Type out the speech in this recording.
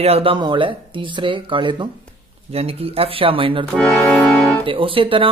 راگ دا ماحول ہے تیسرے کالے توں، یعنی کہ F sharp minor توں۔ تے اسے طرح۔